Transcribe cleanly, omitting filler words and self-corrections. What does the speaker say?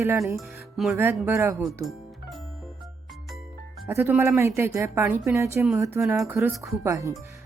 केल्याने मूळव्याध बरा होतो. आता तुम्हाला माहिती आहे का, पाणी पिण्याचे महत्त्व ना खरंच खूप आहे.